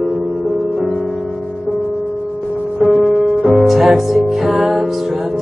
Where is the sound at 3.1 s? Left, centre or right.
Right.